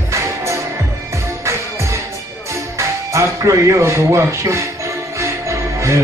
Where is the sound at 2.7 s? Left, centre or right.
Right.